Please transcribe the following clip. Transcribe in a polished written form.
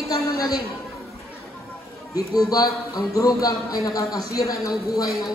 Ng alin? Di po ba ang droga ay nakakasira ng buhay ng